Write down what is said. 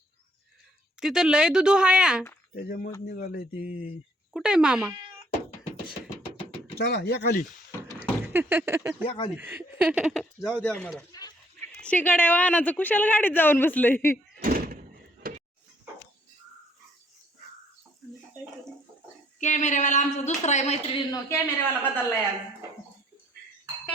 तिथं लय दुधू हाया. त्याच्यामुळे निघाले ती. कुठे आहे मामा? चला या खाली, या खाली, जाऊ द्या आम्हाला. शिकाड्या वाहनाचं कुशाल गाडीत जाऊन बसलंय. कॅमेरेवाला आमचा दुसरा आहे मैत्रिणींनो, कॅमेरेवाला बदललाय आज.